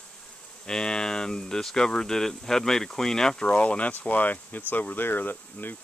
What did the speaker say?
And discovered that it had made a queen after all, and that's why it's over there, that new